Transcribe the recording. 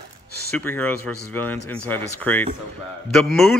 Superheroes versus villains inside this crate. So bad. The Moon.